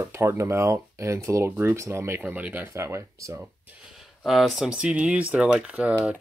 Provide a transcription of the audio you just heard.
Parting them out into little groups, and I'll make my money back that way. So, some CDs, they're like